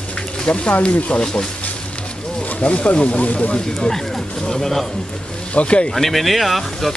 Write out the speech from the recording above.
גם את העלים אפשר לאכול. כמה פעמים אני עוד אגיד את זה? אוקיי. אני מניח, זאת.